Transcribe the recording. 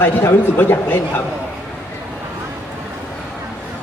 อะไรที่ทำให้รู้สึกว่าอยากเล่นครับ